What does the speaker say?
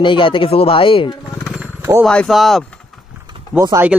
नहीं कहते किसी को भाई। ओ भाई साहब वो साइकिल।